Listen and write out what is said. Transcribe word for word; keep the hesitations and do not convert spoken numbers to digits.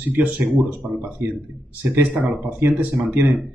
Sitios seguros para el paciente. Se testan a los pacientes, se mantienen.